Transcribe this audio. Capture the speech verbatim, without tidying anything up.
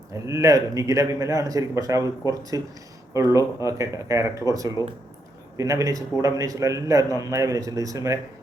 എല്ലാവരും. നിഖില വിമലാണ് ശരിക്കും, പക്ഷേ അവർ കുറച്ച് ഉള്ളൂ, ക്യാരക്ടർ കുറച്ചുള്ളൂ. പിന്നെ അഭിനയിച്ച് കൂടെ അഭിനയിച്ചുള്ള എല്ലാവരും നന്നായി അഭിനയിച്ചിട്ടുണ്ട് ഈ സിനിമയെ.